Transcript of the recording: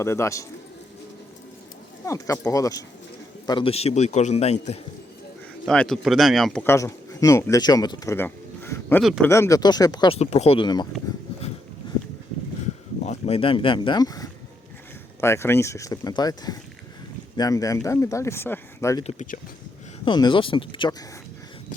Де дощ. Ну, така погода, що тепер дощі будуть кожен день йти. Давай тут пройдемо, я вам покажу. Ну, для чого ми тут пройдемо? Ми тут пройдемо для того, що я покажу, що тут проходу нема. От ми йдемо, йдемо, йдемо. Так як раніше йшли, пам'ятаєте? Йдемо, йдемо, йдемо і далі все. Далі тупічок. Ну, не зовсім тупічок.